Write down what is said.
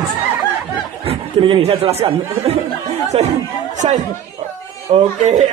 Gini-gini, saya jelaskan. Saya oke.